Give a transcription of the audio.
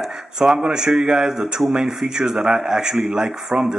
So I'm going to show you guys the two main features that I actually like from this.